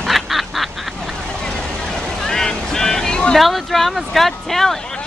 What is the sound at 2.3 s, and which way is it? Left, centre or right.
Vehicle, centre.